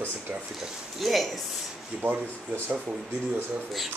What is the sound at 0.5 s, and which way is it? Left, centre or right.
Speech, centre.